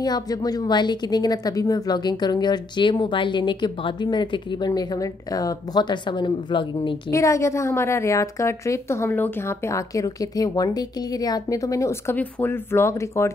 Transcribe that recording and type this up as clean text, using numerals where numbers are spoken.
आप जब मुझे मोबाइल लेके देंगे ना तभी मैं व्लॉगिंग करूँगी, और ये मोबाइल लेने के बाद भी मैंने तकरीबन मेरे ख्याल में बहुत अरसा मैंने व्लॉगिंग नहीं की। फिर आ गया था हमारा रियाद का ट्रिप, तो हम लोग यहाँ पे आके रुके थे वन डे के लिए रियाद में, तो मैंने उसका भी full vlog record.